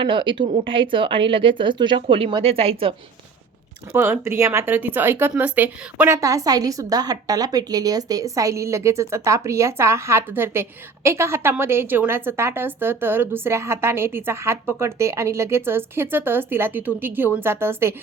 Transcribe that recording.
इथून उठायचं आणि लगेचच तुझ्या खोलीमध्ये जायचं. पण प्रिया मात्र तिचं ऐकत नसते. पण आता सायलीसुद्धा हट्टाला पेटलेली असते. सायली लगेचच आता प्रियाचा हात धरते. एका हातामध्ये जेवणाचं ताट असतं तर दुसऱ्या हाताने तिचा हात पकडते आणि लगेचच खेचतच तिला तिथून ती घेऊन जात असते.